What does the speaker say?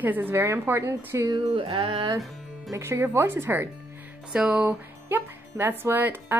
Because it's very important to make sure your voice is heard. So, yep, that's what